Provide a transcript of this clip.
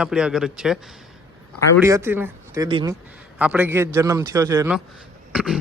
આપણી આગળ જ છે. આવડી હતી ને તે દીની આપણે ઘેર જન્મ થયો છે એનો.